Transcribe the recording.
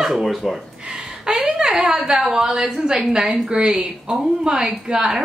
That's the worst part. I think I had that wallet since like 9th grade. Oh my god. I